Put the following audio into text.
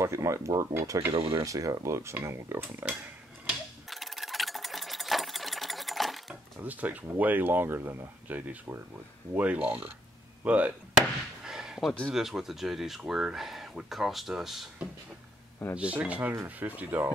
Like it might work. We'll take it over there and see how it looks, and then we'll go from there. Now this takes way longer than a JD squared would. Way longer. But to do this with the JD squared would cost us $650.